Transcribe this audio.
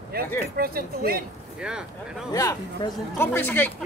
You have to be present to win. Yeah, I know. Yeah. Confiscate.